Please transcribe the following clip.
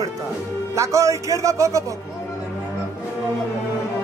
La cola izquierda poco a poco.